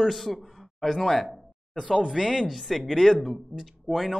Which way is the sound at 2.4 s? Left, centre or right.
Centre.